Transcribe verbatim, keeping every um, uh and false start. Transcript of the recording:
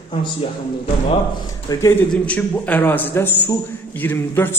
Hamısı yaxınlıqda var. Və qeyd edim ki, bu ərazidə su iyirmi dörd.